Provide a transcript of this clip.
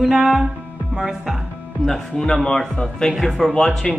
Martha. Nafuna Martha. Thank you for watching.